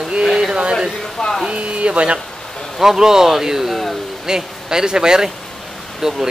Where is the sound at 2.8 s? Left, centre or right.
Centre.